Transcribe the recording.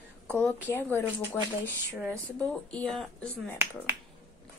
Coloquei, agora eu vou guardar a Stressable e a Snapper.